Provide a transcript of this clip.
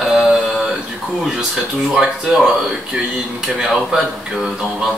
Du coup, je serai toujours acteur, qu'il y ait une caméra ou pas. Donc dans 20